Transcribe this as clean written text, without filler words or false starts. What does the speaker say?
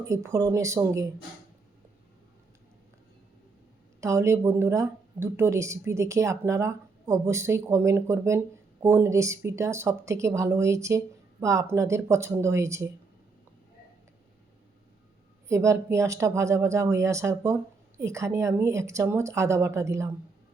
এই ফোড়নের সঙ্গে। তাহলে বন্ধুরা, দুটো রেসিপি দেখে আপনারা অবশ্যই কমেন্ট করবেন কোন রেসিপিটা সবথেকে ভালো হয়েছে বা আপনাদের পছন্দ হয়েছে। এবার পেঁয়াজটা ভাজা ভাজা হয়ে আসার পর এখানে আমি 1 চামচ আদা বাটা দিলাম।